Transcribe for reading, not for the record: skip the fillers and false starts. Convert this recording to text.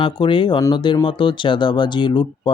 না করে অন্যদের মতো চাঁদাবাজি, লুটপাট।